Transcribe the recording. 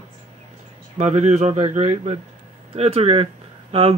My videos aren't that great, but it's okay.